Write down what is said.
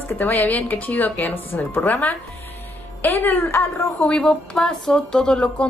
Que te vaya bien, qué chido que ya no estás en el programa. En el Al Rojo Vivo pasó todo lo contrario.